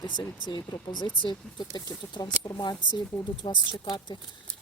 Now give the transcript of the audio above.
Від цієї пропозиції. Тут такі тут трансформації будуть вас чекати.